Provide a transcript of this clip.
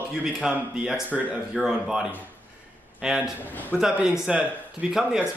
You become the expert of your own body. And with that being said, to become the expert